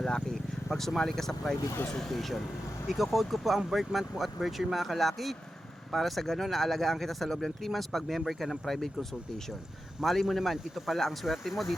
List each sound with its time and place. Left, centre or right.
0.0 s speech: centre